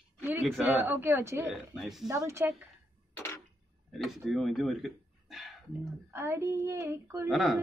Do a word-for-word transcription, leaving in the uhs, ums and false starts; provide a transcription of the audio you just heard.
Lyrics okay வச்சு. Nice. Double check. At least இதுவும் இதுவும் இருக்கு. அடியே. ஆனா.